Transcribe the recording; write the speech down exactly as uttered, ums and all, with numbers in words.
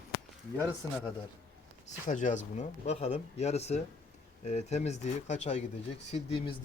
Yarısına kadar sıkacağız bunu. Bakalım yarısı e, temizliği kaç ay gidecek? Sildiğimizde.